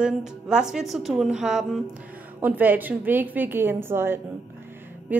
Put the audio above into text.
Sind, was wir zu tun haben und welchen Weg wir gehen sollten. Wir